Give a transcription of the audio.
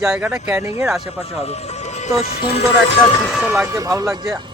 জায়গাটা ক্যানিংয়ের আশেপাশে হবে। তো সুন্দর একটা দৃশ্য লাগছে, ভালো লাগছে।